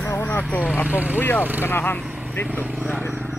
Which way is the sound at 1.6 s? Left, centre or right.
Left.